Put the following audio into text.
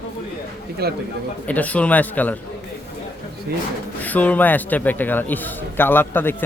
এই কালারটা কি দেখো? এটা Surma ash colour, Surma ash টাইপের একটা কালার। ইস, কালারটা দেখছেন।